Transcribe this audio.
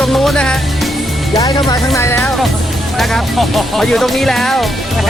ตรงนู้นนะฮะ ย้ายเข้ามาข้างในแล้วนะครับ มาอยู่ตรงนี้แล้ว